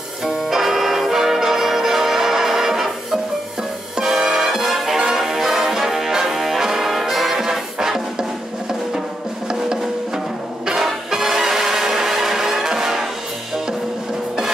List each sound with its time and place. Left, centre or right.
0.2 s music: centre
9.5 s percussion: centre
10.7 s music: centre